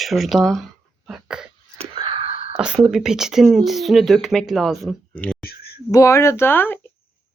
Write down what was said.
Şurada bak. Aslında bir peçetenin üstüne dökmek lazım. Bu arada.